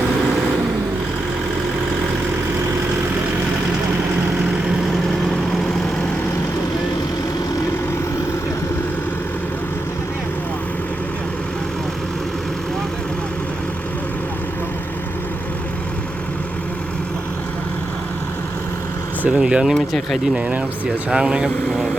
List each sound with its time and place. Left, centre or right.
19.3 s speech: centre
19.7 s speech: centre
20.8 s speech: centre